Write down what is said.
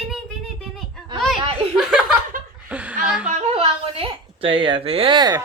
นี่ตีนี่ตีนี่เฮ้ย เอาได้ เอาฟางไปวางวันนี้ ใจอ่ะสิ